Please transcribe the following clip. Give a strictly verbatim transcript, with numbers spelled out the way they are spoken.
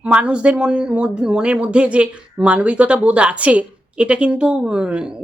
মানুষদের মন মনের মধ্যে যে মানবিকতা বোধ আছে, এটা কিন্তু।